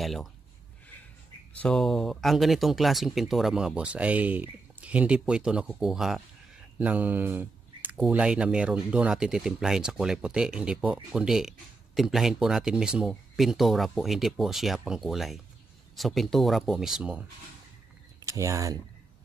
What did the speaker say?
Yellow. So, ang ganitong klaseng pintura mga boss ay hindi po ito nakukuha ng kulay na meron doon natin titimplahin sa kulay puti. Hindi po, kundi timplahin po natin mismo pintura po, hindi po siya pangkulay. So, pintura po mismo. Ayan.